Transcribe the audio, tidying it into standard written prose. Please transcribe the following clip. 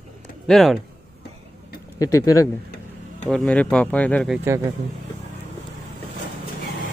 ले राहुल, ये टिफिन रख दे। और मेरे पापा इधर कहीं क्या कर रहे हैं।